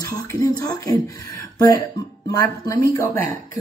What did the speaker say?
Talking and talking. But let me go back.